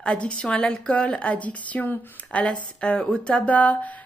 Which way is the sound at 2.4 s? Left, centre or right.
Left.